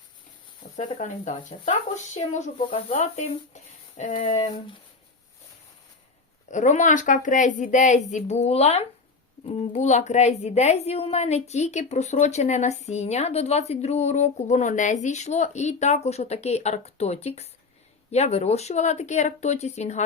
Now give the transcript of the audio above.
Оце така невдача. Також ще можу показати ромашка Crazy Daisy була. Була Crazy Daisy у мене, тільки просрочене насіння до 22-го року, воно не зійшло. І також отакий Арктотікс. Я вирощувала такий Арктотікс, він